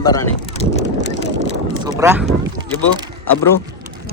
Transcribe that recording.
ബറാണി സൂപ്പറാ. ജിബു അബ്രു.